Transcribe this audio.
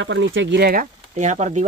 पर नीचे गिरेगा तो यहाँ पर दीवार।